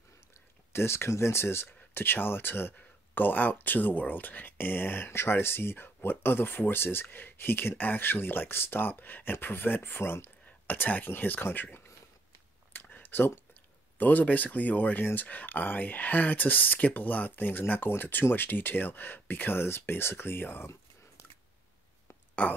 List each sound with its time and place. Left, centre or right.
0.3 s speech: left
10.4 s speech: left
12.8 s a sound: left
13.5 s speech: left
22.4 s speech: left